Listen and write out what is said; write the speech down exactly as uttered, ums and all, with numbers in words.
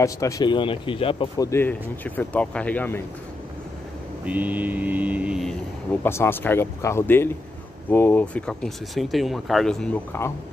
Está chegando aqui já para poder a gente efetuar o carregamento. E vou passar umas cargas pro carro dele. Vou ficar com sessenta e uma cargas no meu carro.